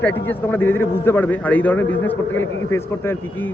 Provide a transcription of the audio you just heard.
Strategy তোমরা ধীরে ধীরে বুঝতে পারবে। আর এই ধরনের বিজনেস করতে গেলে কী কী ফেস করতে হয়, কী কী।